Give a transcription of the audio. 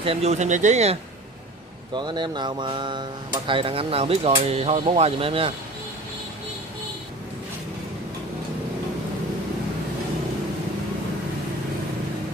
Xem vui xem giải trí nha. Còn anh em nào mà bậc thầy đàn anh nào biết rồi thì thôi bỏ qua giùm em nha.